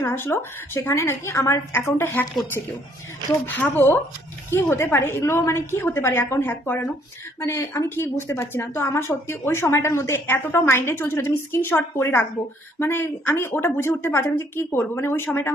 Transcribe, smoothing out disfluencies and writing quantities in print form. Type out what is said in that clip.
আসলো, সেখানে নাকি আমার অ্যাকাউন্টটা হ্যাক করছে কেউ। তো ভাবো কি হতে পারে এগুলো, মানে কি হতে পারে অ্যাকাউন্ট হ্যাক করানো, মানে আমি ঠিক বুঝতে পারছি না। তো আমার সত্যি ওই সময়টার মধ্যে এতটা মাইন্ডে চলছিল যে আমি স্ক্রিনশট করে রাখবো, মানে আমি ওটা বুঝে উঠতে পারছিলাম যে কী করবো, মানে ওই সময়টা।